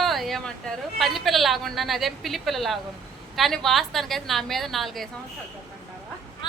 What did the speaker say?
ఏమంటారు, పంది పిల్లలాగా ఉన్నాను, అదేం పిల్లి పిల్లలాగా ఉన్నాను. కానీ వాస్తవానికి అయితే నా మీద 4-5 సంవత్సరాలు పెద్దంటావా?